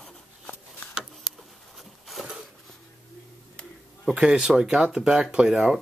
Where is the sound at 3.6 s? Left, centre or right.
Left.